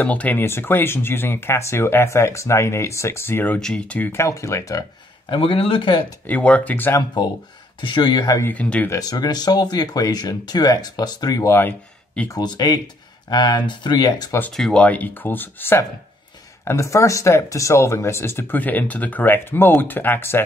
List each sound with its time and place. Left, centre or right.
0.0 s speech: centre
3.5 s speech: centre
4.0 s speech: left
5.3 s speech: left
6.2 s speech: centre
7.8 s speech: left
8.5 s speech: centre
8.9 s speech: left
11.4 s speech: left
12.4 s speech: left
14.5 s speech: centre
14.8 s speech: centre
16.6 s speech: left